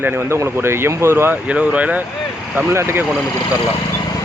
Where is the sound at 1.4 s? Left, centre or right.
Centre.